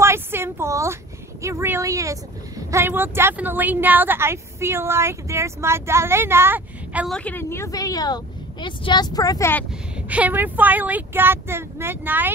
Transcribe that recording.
Quite simple. It really is. I will definitely, now that I feel like there's Madalena, and look at a new video. It's just perfect. And we finally got the midnight.